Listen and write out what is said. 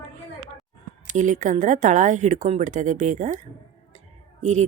ಇಲ್ಲಿಕಂದ್ರೆ ತಳ ಹಿಡ್ಕೊಂಡ್ಬಿಡ್ತದೆ ಬೇಗ. ಈ ರೀತಿ.